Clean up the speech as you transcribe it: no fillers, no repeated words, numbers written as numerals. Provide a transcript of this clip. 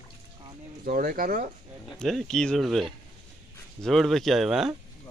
জড়ে কারো। এ কি জড়বে, জড়বে কি হবে? হ্যাঁ।